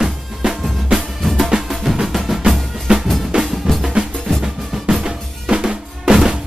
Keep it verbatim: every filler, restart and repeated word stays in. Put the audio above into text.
(no speech)